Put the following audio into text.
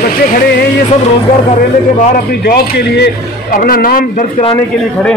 बच्चे खड़े हैं, ये सब रोजगार कार्यालय के बाहर अपनी जॉब के लिए, अपना नाम दर्ज कराने के लिए खड़े हैं।